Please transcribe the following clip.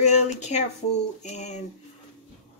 Really careful and